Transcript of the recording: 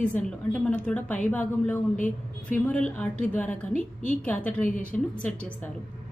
రీజన్లో అంటే మన తొడ పై భాగంలో ఉండే ఫిమోరల్ ఆర్టరీ ద్వారా కానీ ఈ క్యాథటరైజేషన్ సెట్ చేస్తారు.